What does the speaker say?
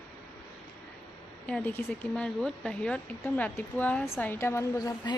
এয়া দেখিছে কিমান ৰ'দ বাহিৰত, একদম ৰাতিপুৱা 4টামান বজাৰ পৰাই।